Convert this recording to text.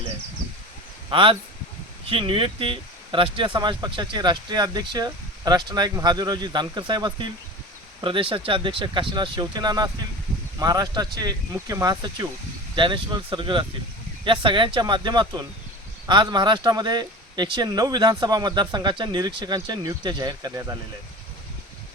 आहेत. आज ही नियुक्ती राष्ट्रीय समाज पक्षाचे राष्ट्रीय अध्यक्ष राष्ट्रनायक महादेवरावजी जानकर साहेब असतील, प्रदेशाचे अध्यक्ष काशीनाथ शेवते नाना असतील, महाराष्ट्राचे मुख्य महासचिव ज्ञानेश्वर सरगर असतील, या सगळ्यांच्या माध्यमातून आज महाराष्ट्रामध्ये 109 विधानसभा मतदारसंघाच्या निरीक्षकांच्या नियुक्त्या जाहीर करण्यात आलेल्या आहेत.